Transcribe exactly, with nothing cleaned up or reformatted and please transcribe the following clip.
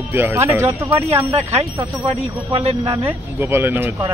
দেওয়া হয় মানে যতবারই আমরা খাই ততবারই গোপালের নামে গোপালের নামে। করা।